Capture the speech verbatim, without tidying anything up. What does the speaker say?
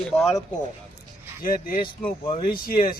બાળકો જે દેશનું ભવિષ્ય.